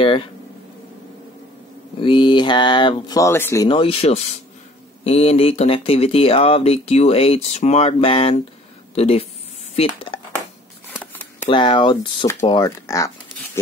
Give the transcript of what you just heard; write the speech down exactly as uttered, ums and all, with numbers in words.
Here we have flawlessly no issues in the connectivity of the Q eight Smart Band to the Fit Cloud Support app.